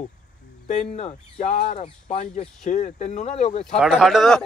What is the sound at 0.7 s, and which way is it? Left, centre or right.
Speech, left.